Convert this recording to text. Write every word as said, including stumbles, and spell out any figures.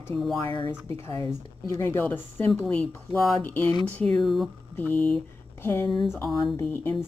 Wires, because you're gonna be able to simply plug into the pins on the M.